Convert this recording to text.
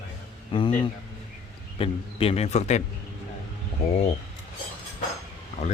อืม เปลี่ยนเป็นเฟืองเต้น โอ้โห เอาเ